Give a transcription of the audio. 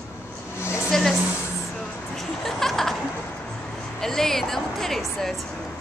SLS 호텔. LA에 있는 호텔에 있어요, 지금.